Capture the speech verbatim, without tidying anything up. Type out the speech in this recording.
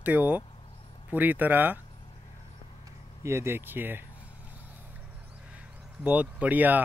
हो पूरी तरह। ये देखिए बहुत बढ़िया।